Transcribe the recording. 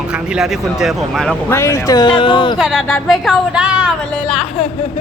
ครั้งที่แล้วที่คุณเจอผมมาแล้วผม ไม่เจอ แต่บูมขนาดนั้นไม่เข้าหน้ามันเลยล่ะ